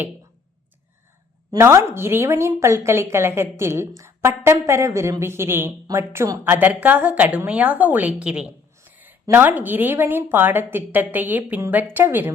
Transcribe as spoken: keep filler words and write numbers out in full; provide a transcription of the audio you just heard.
நான் இறைவனின் பல்கலைக்கழகத்தில் பட்டம் பெற விரும்புகிறேன் மற்றும் அதற்காக கடுமையாக உழைக்கிறேன். நான் இறைவனின் பாடத்திட்டத்தையே பின்பற்ற விரும்புகிறேன்.